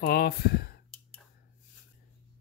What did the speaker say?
Off.